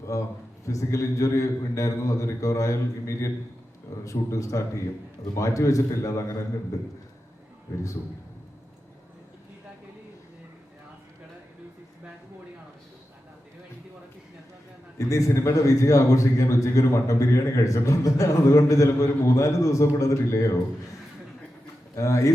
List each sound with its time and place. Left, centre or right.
0.1 s a man's voice: left
14.9 s a man's voice: left
21.9 s a man's voice: left